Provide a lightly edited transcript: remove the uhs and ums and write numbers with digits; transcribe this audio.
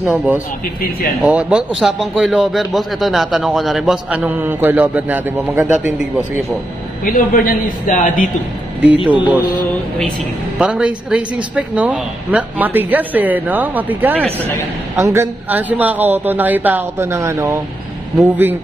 No, boss? 15 yan. Oh, boss, usapang coilover, boss. Ito, natanong ko na rin, boss. Anong coilover natin, boss? Maganda tindig, boss. Sige po. Coilover niyan is the D2. D2, boss. Racing. Parang racing spec, no? Oo. Matigas eh, no? Matigas. Matigas talaga. Si mga ka-auto, nakita ko to ng ano, moving.